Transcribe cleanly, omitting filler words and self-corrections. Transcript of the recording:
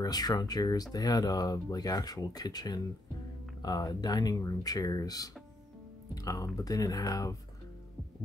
Restaurant chairs. They had like actual kitchen dining room chairs, but they didn't have.